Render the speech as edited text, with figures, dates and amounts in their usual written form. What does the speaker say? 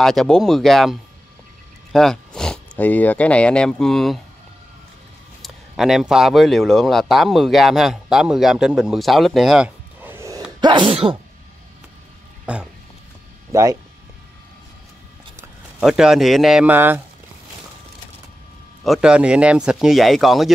Cho 40 gram ha. Thì cái này anh em pha với liều lượng là 80 gram ha, 80 gram trên bình 16 lít này ha. Đấy. Ở trên thì anh em xịt như vậy, còn ở dưới.